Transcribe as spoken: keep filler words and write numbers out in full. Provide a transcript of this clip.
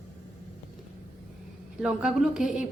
লঙ্কাগুলোকে এই।